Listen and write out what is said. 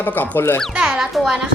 ประกอบคนเลย แต่ละตัวนะคะ